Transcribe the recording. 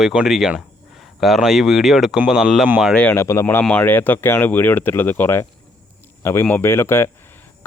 പോയിക്കൊണ്ടിരിക്കുകയാണ്. കാരണം ഈ വീഡിയോ എടുക്കുമ്പോൾ നല്ല മഴയാണ്. അപ്പോൾ നമ്മൾ ആ മഴയത്തൊക്കെയാണ് വീഡിയോ എടുത്തിട്ടുള്ളത് കുറേ. അപ്പോൾ ഈ മൊബൈലൊക്കെ.